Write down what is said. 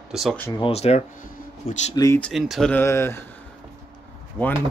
The suction hose there, which leads into the 1,